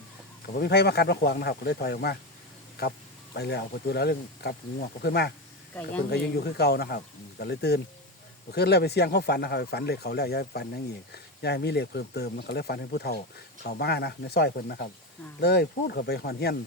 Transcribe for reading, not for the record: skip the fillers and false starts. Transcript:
ก็บ่มีไผมาขัดมาขวางนะครับ ก็เลยถอยออกมา กลับไปแล้วประตูแล้วเรื่องกลับง่วงก็ขึ้นมา ก็ยัง เพิ่นก็ยังอยู่คือเก่านะครับ ก็เลยตื่น เมื่อคืนเลยไปเสี่ยงความฝันนะครับ ฝันเลขเขาแล้ว อย่าฝันหยังอีก อย่าให้มีเลขเพิ่มเติมนะ ก็เลยฝันเห็นผู้เฒ่าเข้ามานะ ในซอยเพิ่นนะครับ เลยพูดเข้าไปฮอดเฮือน